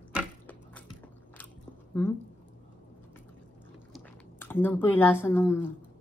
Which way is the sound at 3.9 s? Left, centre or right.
Centre.